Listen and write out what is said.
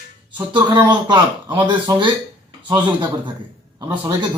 70খানার মতো ক্লাব আমাদের সঙ্গে সহযোগিতা করে থাকে। আমরা সবাইকে।